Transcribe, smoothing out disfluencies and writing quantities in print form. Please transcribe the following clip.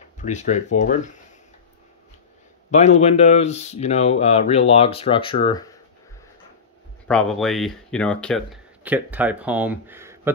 Pretty straightforward. Vinyl windows, you know, real log structure, probably, you know, a kit type home. But